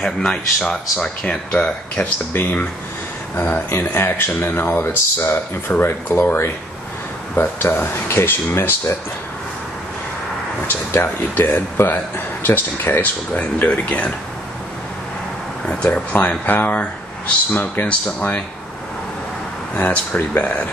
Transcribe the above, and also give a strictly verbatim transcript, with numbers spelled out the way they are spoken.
Have night shot, so I can't uh, catch the beam uh, in action in all of its uh, infrared glory. But uh, in case you missed it, which I doubt you did, but just in case, we'll go ahead and do it again. Right there, applying power, smoke instantly. That's pretty bad.